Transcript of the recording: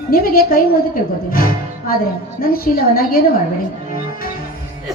ನಿಮಗೆ ಕೈ ಮುಗಿದು ಕೇಳ್ಕೊತೀನಿ, ಆದರೆ ನನ್ನ ಶೀಲವನ್ನ ಏನು ಮಾಡಬೇಡಿ.